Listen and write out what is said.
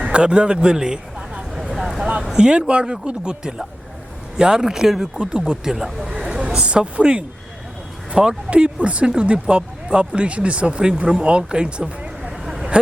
ಕರ್ನಾಟಕದಲ್ಲಿ ಏನು ಮಾಡಬೇಕು ಅಂತ ಗೊತ್ತಿಲ್ಲ, ಯಾರನ್ನ ಕೇಳಬೇಕು ಅಂತ ಗೊತ್ತಿಲ್ಲ. Suffering, 40% of the population is suffering from all kinds of.